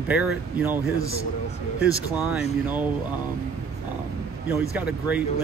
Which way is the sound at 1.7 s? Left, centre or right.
Centre.